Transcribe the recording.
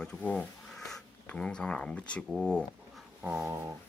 가지고 동영상을 안 붙이고.